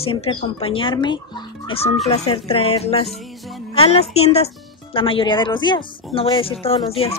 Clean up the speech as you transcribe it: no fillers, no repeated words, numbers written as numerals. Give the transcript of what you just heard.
Siempre acompañarme. Es un placer traerlas a las tiendas la mayoría de los días. No voy a decir todos los días.